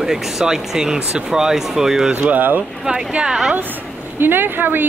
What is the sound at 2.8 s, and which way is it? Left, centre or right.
Speech, centre.